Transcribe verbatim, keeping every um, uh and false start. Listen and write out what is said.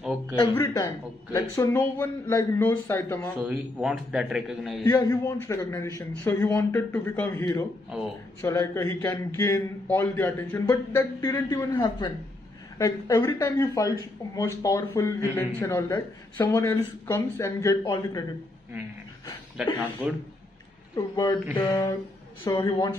Okay. Every time. Okay. Like so no one like knows Saitama. So he wants that recognition. Yeah, he wants recognition. So he wanted to become hero. Oh. So like uh, he can gain all the attention, but that didn't even happen. Like every time he fights most powerful villains and all that, someone else comes and get all the credit. Mm. That's not good. But uh, so he wants.